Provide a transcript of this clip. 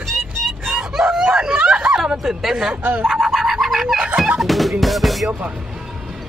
มึงเหมือนมากเรามันตื่นเต้นนะ เออ ดู inner เบลโยก่อน